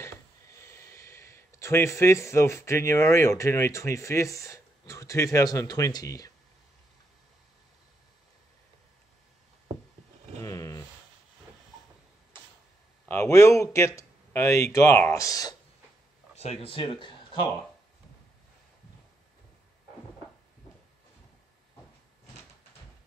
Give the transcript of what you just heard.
25th of January, or January 25th, 2020. I will get a glass so you can see the colour.